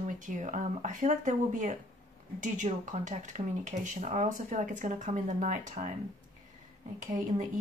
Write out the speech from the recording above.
With you. I feel like there will be a digital contact communication. I also feel like it's going to come in the nighttime, okay, in the